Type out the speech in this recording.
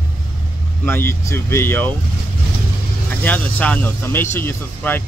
My YouTube video. And he has a channel, so make sure you subscribe.